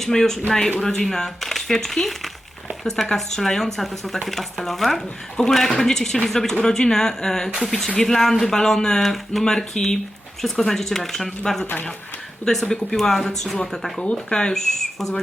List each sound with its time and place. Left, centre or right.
0.0 s speech: centre
11.6 s speech: left
12.6 s speech: centre